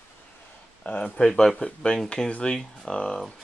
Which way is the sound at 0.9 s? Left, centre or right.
Left.